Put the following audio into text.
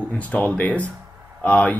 Install this.